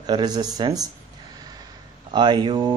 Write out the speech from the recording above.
resistance. IU.